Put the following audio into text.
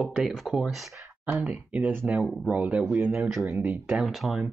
update, of course, and it has now rolled out. We are now during the downtime.